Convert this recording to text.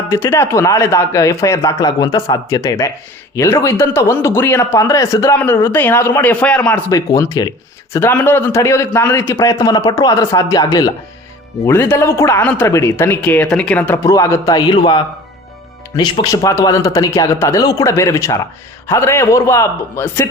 ಸಾಧ್ಯತೆ ಇದೆ ಅಥವಾ ನಾಳೆ FIR ದಾಖಲಾಗುವಂಥ ಸಾಧ್ಯತೆ ಇದೆ. ಎಲ್ರಿಗೂ ಇದ್ದಂಥ ಒಂದು ಗುರಿ ಏನಪ್ಪಾ ಅಂದ್ರೆ, ಸಿದ್ದರಾಮಯ್ಯ ವಿರುದ್ಧ ಏನಾದರೂ ಮಾಡಿ FIR ಮಾಡಿಸ್ಬೇಕು ಅಂತ ಹೇಳಿ. ಸಿದ್ದರಾಮಯ್ಯವರು ಅದನ್ನು ತಡೆಯೋದಕ್ಕೆ ನಾನಾ ರೀತಿ ಪ್ರಯತ್ನವನ್ನು ಪಟ್ಟರು, ಆದರೆ ಸಾಧ್ಯ ಆಗಲಿಲ್ಲ. ಉಳಿದಿದ್ದೆಲ್ಲವೂ ಕೂಡ ಆನಂತರ ಬಿಡಿ, ತನಿಖೆ ನಂತರ ಪ್ರೂವ್ ಆಗುತ್ತಾ ಇಲ್ವಾ, ನಿಷ್ಪಕ್ಷಪಾತವಾದಂಥ ತನಿಖೆ ಆಗುತ್ತಾ, ಅದೆಲ್ಲವೂ ಕೂಡ ಬೇರೆ ವಿಚಾರ. ಆದರೆ ಓರ್ವ ಸಿಟ್.